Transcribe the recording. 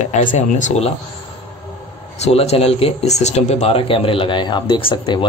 ऐसे हमने 16 चैनल के इस सिस्टम पे 12 कैमरे लगाए हैं, आप देख सकते हैं।